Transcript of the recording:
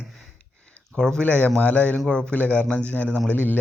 കുഴപ്പമില്ല, യമാലായാലും കുഴപ്പമില്ല. കാരണം എന്ന് വെച്ച് കഴിഞ്ഞാൽ നമ്മളിലില്ല.